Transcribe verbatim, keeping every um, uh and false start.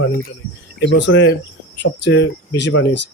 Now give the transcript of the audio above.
পানি উঠে নাই। এবছরে সবচেয়ে বেশি পানি হয়েছে।